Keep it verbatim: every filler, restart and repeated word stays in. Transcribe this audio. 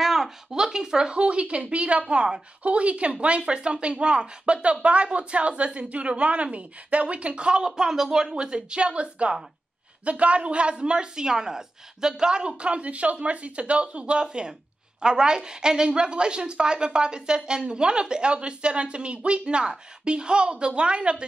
Looking for who he can beat up on, who he can blame for something wrong. But the Bible tells us in Deuteronomy that we can call upon the Lord, who is a jealous God, the God who has mercy on us, the God who comes and shows mercy to those who love him. All right. And in Revelations five and five, it says, and one of the elders said unto me, weep not. Behold, the Lion of the